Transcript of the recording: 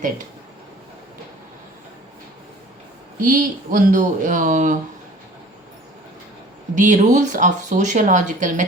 ಈ ಒಂದು the rules of sociological.